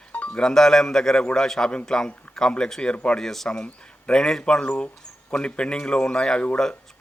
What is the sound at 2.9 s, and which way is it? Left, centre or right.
Speech, left.